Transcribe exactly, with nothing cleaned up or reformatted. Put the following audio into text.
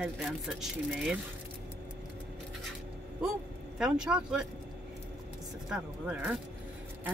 Headbands that she made. Ooh, found chocolate. Sit that over there.